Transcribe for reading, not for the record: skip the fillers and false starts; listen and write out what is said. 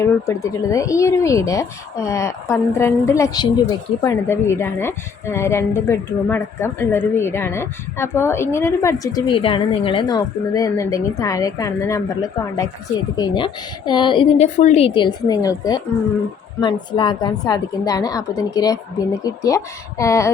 ഉൾപ്പെടുത്തിയിട്ടുള്ളത്. ഈ ഒരു വീട് 12 ലക്ഷം രൂപയ്ക്ക് പണിത വീടാണ്. 2 ബെഡ്റൂം അടക്കം ഉള്ളൊരു വീടാണ്. അപ്പോൾ ഇങ്ങനൊരു ബഡ്ജറ്റ് വീടാണ് നിങ്ങൾ നോക്കുന്നത് എന്നുണ്ടെങ്കിൽ താഴെ കാണുന്ന നമ്പറിൽ കോൺടാക്റ്റ് ചെയ്ത് കഴിഞ്ഞാൽ ഇതിന്റെ ഫുൾ ഡീറ്റെയിൽസ് നിങ്ങൾക്ക് മനസ്സിലാക്കാൻ സാധിക്കുന്നതാണ്. അപ്പോൾ ഇതെനിക്കൊരു FB നിന്ന് കിട്ടിയ.